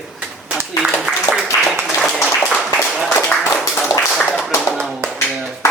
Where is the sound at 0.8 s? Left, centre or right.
Centre.